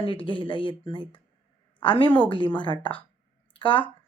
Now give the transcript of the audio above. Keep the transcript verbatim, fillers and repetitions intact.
नीट घ्यायला येत नाहीत. आम्ही मोगली मराठा. का?